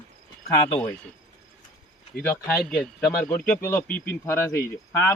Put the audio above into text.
ખાતો હોય છે. એ તો ખાઈ જ ગયા. તમારે ગોળચો પેલો પી પીને ફરે છે ઈ રહ્યો. સારું.